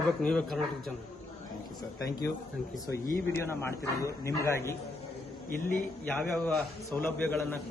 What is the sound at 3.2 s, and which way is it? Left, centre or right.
A man's voice, centre.